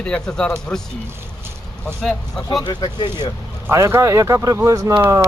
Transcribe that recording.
Як це зараз в Росії. Оце закон. Вже таке є. А яка приблизна